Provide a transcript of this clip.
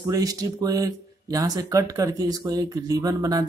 पूरे स्ट्रिप को एक यहाँ से कट करके इसको एक रिबन बना।